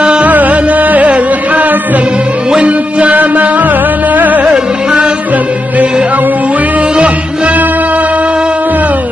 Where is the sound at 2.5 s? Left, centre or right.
Right.